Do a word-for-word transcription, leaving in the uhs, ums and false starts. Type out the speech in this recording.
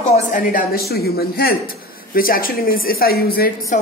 Cause any damage to human health, which actually means if I use it,